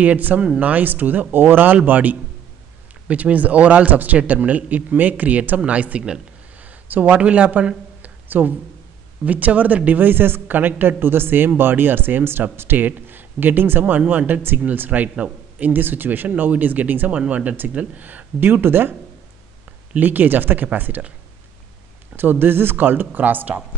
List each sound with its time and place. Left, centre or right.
0.0 s a woman's voice: right
15.7 s a woman's voice: right
22.1 s a woman's voice: right